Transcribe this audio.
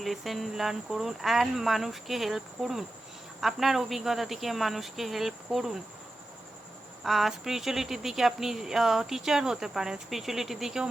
Lesson learn করুন and মানুষকে help করুন। আপনার অভিজ্ঞতা থেকে মানুষকে হেল্প করুন। স্পিরিচুয়ালিটির দিকে আপনি টিচার হতে পারেন, স্পিরিচুয়ালিটির দিকেও।